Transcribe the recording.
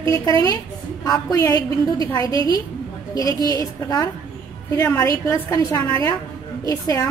Click करेंगे, आपको यह एक बिंदु दिखाई देगी, ये देखिए इस प्रकार। फिर हमारे प्लस का निशान आ गया, इससे हम।